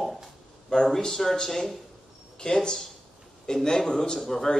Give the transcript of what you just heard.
By researching kids in neighborhoods that were very